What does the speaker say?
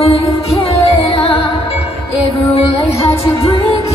Care. Every rule I had you break.